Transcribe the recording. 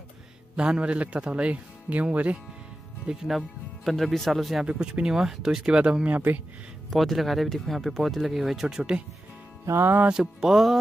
धान वगैरह लगता था, बोला ये गेहूँ वगैरह, लेकिन अब 15-20 सालों से यहाँ पे कुछ भी नहीं हुआ। तो इसके बाद अब हम यहाँ पे पौधे लगा रहे हैं। देखो यहाँ पे पौधे लगे हुए हैं छोटे छोटे, यहाँ से ऊपर।